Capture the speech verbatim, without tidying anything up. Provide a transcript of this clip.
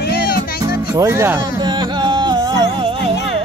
Oiga.